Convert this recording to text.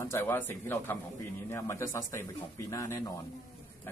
มั่นใจว่าสิ่งที่เราทำของปีนี้เนี่ยมันจะ sustain ไปของปีหน้าแน่นอน